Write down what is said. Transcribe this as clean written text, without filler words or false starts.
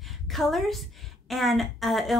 colors, and it